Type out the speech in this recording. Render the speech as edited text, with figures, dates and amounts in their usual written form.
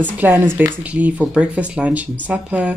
This plan is basically for breakfast, lunch, and supper.